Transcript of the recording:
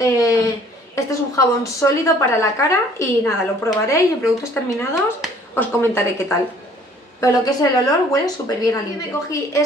Este es un jabón sólido para la cara y nada, lo probaré y en productos terminados os comentaré qué tal. Pero lo que es el olor huele súper bien a limpio. Me cogí.